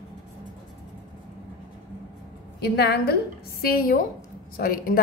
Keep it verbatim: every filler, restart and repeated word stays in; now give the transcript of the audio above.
இந்த angle சியும் sorry இந்த.